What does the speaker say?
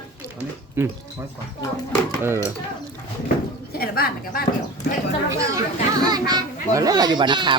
อันนี้ หอยปากกล้วย เออ ใช่ละบ้านกับบ้านเดียว แล้วเราอยู่บ้านนาคาม